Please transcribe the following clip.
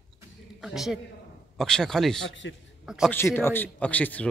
अक्षित। अक्षय खालिस। अक्षित। अक्षित।